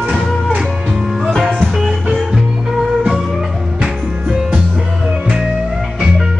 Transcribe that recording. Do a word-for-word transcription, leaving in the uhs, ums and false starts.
(no speech)